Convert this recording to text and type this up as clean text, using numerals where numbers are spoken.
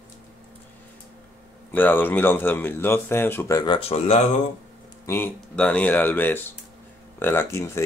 De la 2011-2012, Supercrack Soldado. Y Daniel Alves de la 15.